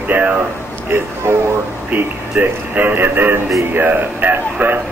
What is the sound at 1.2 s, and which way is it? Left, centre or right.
Speech, right.